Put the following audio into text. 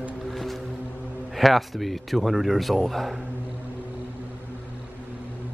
Has to be 200 years old.